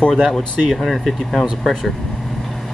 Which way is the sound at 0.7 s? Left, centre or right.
Centre.